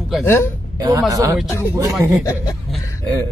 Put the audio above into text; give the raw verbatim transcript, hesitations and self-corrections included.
Eh? Masongo echirungu nomaketa.